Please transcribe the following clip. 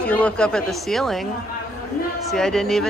If you look up at the ceiling, see, I didn't even